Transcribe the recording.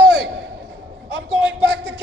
I'm going back to.